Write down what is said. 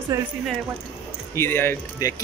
Del cine de Guate. Y de aquí.